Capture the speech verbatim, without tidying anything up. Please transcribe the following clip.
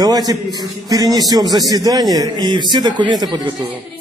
Давайте перенесем заседание и все документы подготовим.